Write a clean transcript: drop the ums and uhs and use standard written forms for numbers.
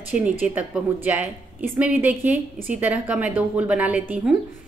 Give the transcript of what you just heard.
अच्छे नीचे तक पहुंच जाए। इसमें भी देखिए इसी तरह का मैं दो होल बना लेती हूँ।